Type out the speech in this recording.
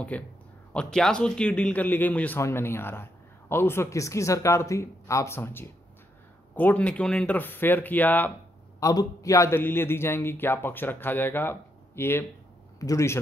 के। और क्या सोच के डील कर ली गई मुझे समझ में नहीं आ रहा है। और उस वक्त किसकी सरकार थी आप समझिए। कोर्ट ने क्यों नहीं इंटरफेयर किया, अब क्या दलीलें दी जाएंगी, क्या पक्ष रखा जाएगा, ये जुडिशियल।